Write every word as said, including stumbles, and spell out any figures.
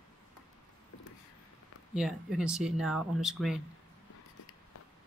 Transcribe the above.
Yeah, you can see it now on the screen.